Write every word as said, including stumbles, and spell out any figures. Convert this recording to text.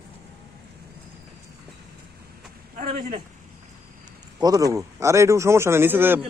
আরে বেশি না। কতটুকু? আরে এটুকু সমস্যা নেই, নিচে।